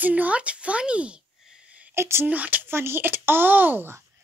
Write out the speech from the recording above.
It's not funny. It's not funny at all.